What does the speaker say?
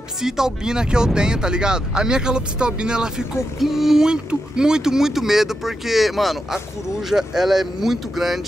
Calopsita albina que eu tenho, tá ligado? A minha calopsita albina, ela ficou com muito, muito, muito medo, porque, mano, a coruja, ela é muito grande.